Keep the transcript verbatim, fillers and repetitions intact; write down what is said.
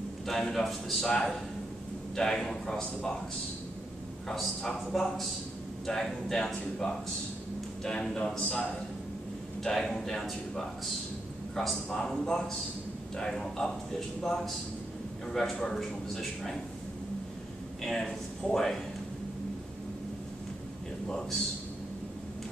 Diamond off to the side, diagonal across the box. Across the top of the box, diagonal down through the box. Diamond on the side, diagonal down through the box. Across the bottom of the box, diagonal up to the edge of the box, and we're back to our original position, right? And with poi, it looks